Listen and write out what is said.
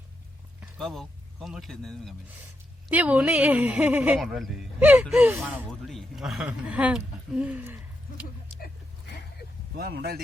का भाऊ, कोण बसले नाही तुम्ही कमी? ते भाऊ नाही. तुला म्हणून राहिले ते. माना भाऊ थोडी तुम्हाला म्हणून राहिले.